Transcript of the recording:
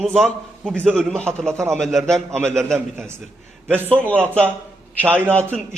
Zaman bu bize ölümü hatırlatan amellerden bir tanesidir. Ve son olarak da kainatın